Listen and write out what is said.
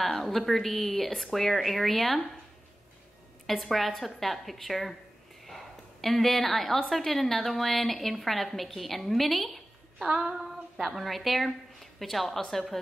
Liberty Square area. It's where I took that picture. And then I also did another one in front of Mickey and Minnie. That one right there, which I'll also post.